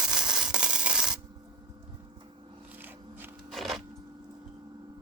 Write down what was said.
(no speech)